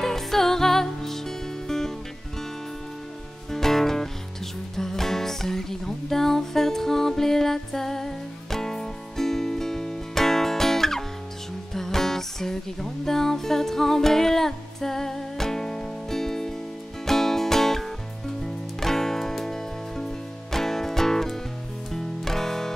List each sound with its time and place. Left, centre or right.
0.0 s music: centre
3.5 s music: centre